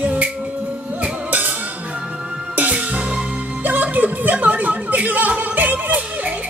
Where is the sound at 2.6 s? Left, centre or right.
Right.